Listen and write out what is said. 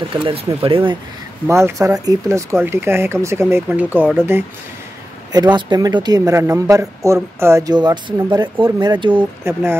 Colour इसमें पड़े हुए हैं। माल सारा E+ quality का है। कम से कम एक बंडल का ऑर्डर दें, एडवांस पेमेंट होती है। मेरा नंबर और जो व्हाट्सएप नंबर है और मेरा जो अपना।